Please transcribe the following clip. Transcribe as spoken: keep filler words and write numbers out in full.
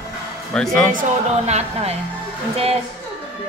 맛있어? เจโชว์โดนัทหน่อยเจ.